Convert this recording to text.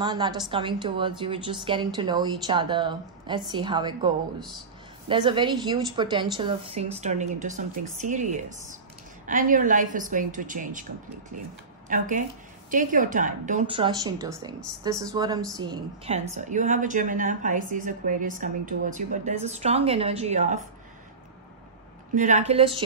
That is coming towards you. You're just getting to know each other. Let's see how it goes. There's a very huge potential of things turning into something serious, and your life is going to change completely. Okay? Take your time. Don't rush into things. This is what I'm seeing, Cancer. You have a Gemini, Pisces, Aquarius coming towards you, but there's a strong energy of miraculous change.